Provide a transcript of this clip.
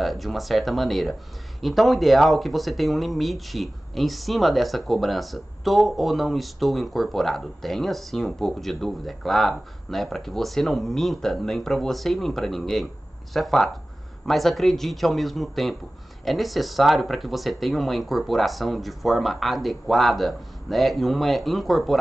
De uma certa maneira. Então, o ideal é que você tenha um limite em cima dessa cobrança. Tô ou não estou incorporado? Tenha sim um pouco de dúvida, é claro, né? Para que você não minta nem para você e nem para ninguém. Isso é fato. Mas acredite ao mesmo tempo. É necessário para que você tenha uma incorporação de forma adequada, né? E uma incorporação